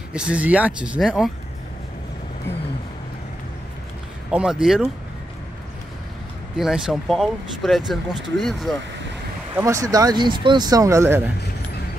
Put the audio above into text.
Esses iates, né? Ó. Ó o Madeiro. Tem lá em São Paulo, os prédios sendo construídos, ó. É uma cidade em expansão, galera.